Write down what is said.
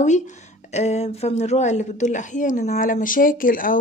قوي. فمن الرؤى اللي بتدل أحيانا على مشاكل أو.